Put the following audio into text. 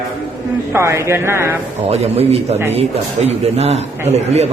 ต่อยเดือนหน้าครับ อ๋อ ยังไม่มีตอนนี้แต่ไปอยู่เดือนหน้า ก็เลยเขาเรียก